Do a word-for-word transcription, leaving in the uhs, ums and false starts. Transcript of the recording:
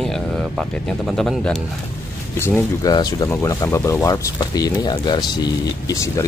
Eh, paketnya teman-teman, dan di sini juga sudah menggunakan bubble wrap seperti ini agar si isi dari